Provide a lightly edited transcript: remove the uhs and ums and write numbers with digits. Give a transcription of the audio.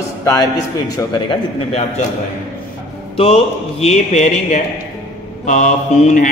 Tyre की speed show करेगा जितने पे आप चल रहे हैं। तो ये पेयरिंग है फ़ोन।